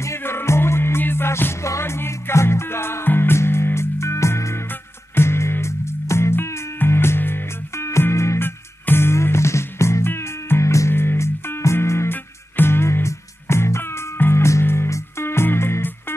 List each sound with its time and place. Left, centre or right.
0.2 s music: left
5.1 s music: left
7.2 s music: left
7.7 s music: left
8.4 s music: left
10.9 s music: left
12.1 s music: left
14.9 s music: left
15.2 s music: left